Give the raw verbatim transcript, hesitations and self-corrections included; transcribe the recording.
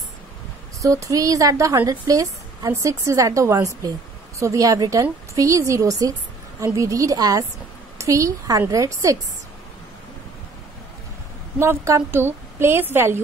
So three is at the hundred place and six is at the ones place. So we have written three zero six and we read as three hundred six. Now come to place value.